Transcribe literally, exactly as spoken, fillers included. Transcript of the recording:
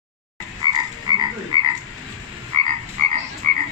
(no speech)